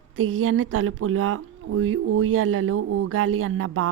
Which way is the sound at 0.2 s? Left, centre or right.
Right.